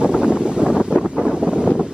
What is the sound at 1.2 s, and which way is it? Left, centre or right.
Wind noise, right.